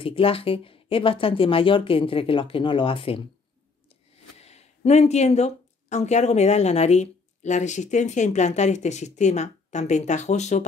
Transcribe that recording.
Reciclaje es bastante mayor que entre los que no lo hacen. No entiendo, aunque algo me da en la nariz, la resistencia a implantar este sistema tan ventajoso.